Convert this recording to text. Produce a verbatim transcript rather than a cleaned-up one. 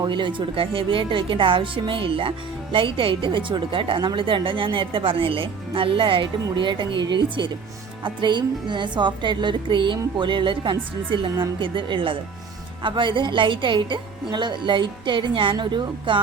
Oil വെച്ച് കൊടുക്കുക. Heavy ആയിട്ട് വെക്കേണ്ട ആവശ്യമേ ഇല്ല, ലൈറ്റായിട്ട് വെച്ച് കൊടുക്കുക കേട്ടോ. നമ്മളിത് കണ്ടോ, ഞാൻ നേരത്തെ പറഞ്ഞില്ലേ, നല്ലതായിട്ട് മുടിയായിട്ട് അങ്ങ് ഇഴുകിച്ചേരും. അത്രയും സോഫ്റ്റ് ആയിട്ടുള്ളൊരു ക്രീം പോലെയുള്ളൊരു കൺസിസ്റ്റൻസിയിലാണ് നമുക്കിത് ഉള്ളത്. അപ്പോൾ ഇത് ലൈറ്റായിട്ട് നിങ്ങൾ ലൈറ്റായിട്ട് ഞാനൊരു.